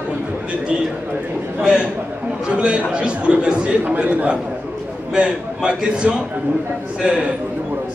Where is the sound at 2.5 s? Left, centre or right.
Right.